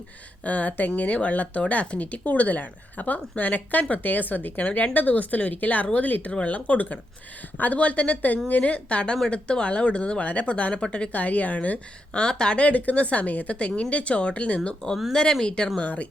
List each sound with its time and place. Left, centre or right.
0.4 s speech: left
12.2 s speech: centre
15.1 s speech: centre